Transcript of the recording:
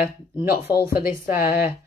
not fall for this.